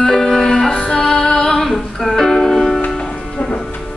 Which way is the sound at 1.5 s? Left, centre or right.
Centre.